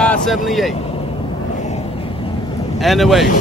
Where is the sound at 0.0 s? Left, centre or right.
Centre.